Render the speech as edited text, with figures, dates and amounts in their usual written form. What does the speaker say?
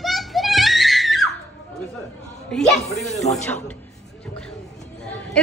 Yes. Don't shout.